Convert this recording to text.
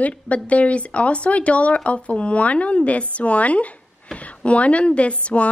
But there is also $1 off one on this one, one on this one.